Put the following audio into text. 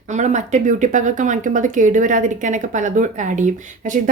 നമ്മൾ മറ്റേ ബ്യൂട്ടി പാക്കൊക്കെ വാങ്ങിക്കുമ്പോൾ അത് കേടുവരാതിരിക്കാനൊക്കെ പലതും ആഡ് ചെയ്യും. പക്ഷേ ഇത്